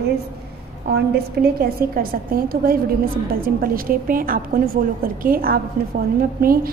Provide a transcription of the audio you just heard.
On display कैसे कर सकते हैं। तो गाइस वीडियो में simple simple step हैं, आपको उन्हें फॉलो करके आप अपने फ़ोन में अपनी